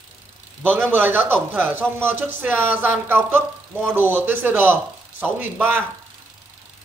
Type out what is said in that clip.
Vâng, em vừa đánh giá tổng thể xong chiếc xe gian cao cấp model TCR 6300.